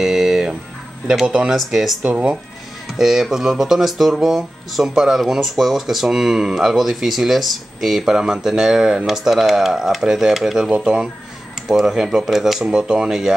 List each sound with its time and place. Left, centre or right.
0.0 s music: centre
1.2 s speech: centre
1.5 s speech: centre
2.0 s speech: right
3.0 s speech: centre
12.6 s speech: centre